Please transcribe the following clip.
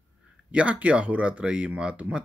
ಯಾಕೆ ಅಹೋರಾತ್ರ ಈ ಮಾತು?